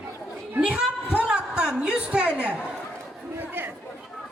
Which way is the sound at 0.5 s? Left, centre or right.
Centre.